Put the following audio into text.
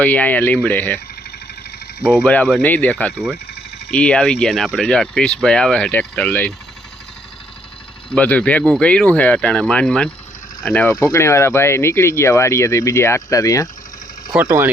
એ અહીંયા લીમડે છે, બહુ બરાબર નહીં દેખાતું હોય. એ આવી ગયા ને આપણે જો આ ક્રિશભાઈ આવે છે ટ્રેક્ટર લઈને. બધું ભેગું કર્યું છે અટાણે માન માન. અને હવે ફૂકણીવાળા ભાઈ નીકળી ગયા વાડીએથી, બીજી હાંકતા ત્યાં ખોટવાણી.